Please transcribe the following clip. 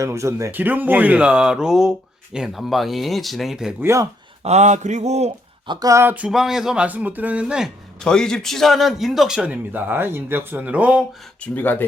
놓으셨네. 기름 보일러로 예, 난방이 진행이 되고요. 아, 그리고 아까 주방에서 말씀 못 드렸는데 저희 집 취사는 인덕션입니다. 인덕션으로 준비가 돼.